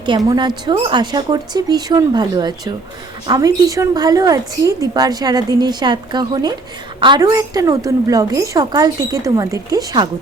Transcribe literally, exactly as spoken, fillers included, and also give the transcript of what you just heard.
কেমন আছো? আশা করছি ভীষণ ভালো আছো। আমি ভীষণ ভালো আছি। দীপার সারাদিনের সাতকাহনের আরও একটা নতুন ব্লগে সকাল থেকে তোমাদেরকে স্বাগত।